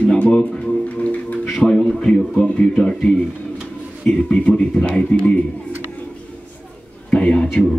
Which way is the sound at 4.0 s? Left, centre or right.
Left.